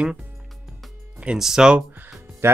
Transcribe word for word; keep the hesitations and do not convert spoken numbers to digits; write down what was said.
And so